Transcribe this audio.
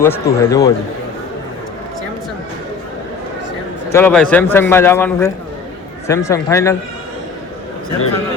વસ્તુ છે, જોવો છે. ચલો ભાઈ, સેમસંગમાં જવાનું છે. Samsung final.